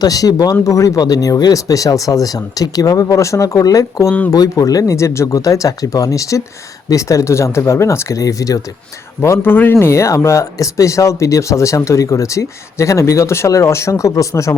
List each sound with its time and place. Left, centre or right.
0.0 s speech: left
0.6 s speech: left
9.2 s speech: left